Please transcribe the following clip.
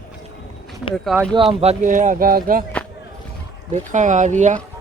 એક આ જો આમ ભાગે આગા આગા દેખાય આ રહ્યા.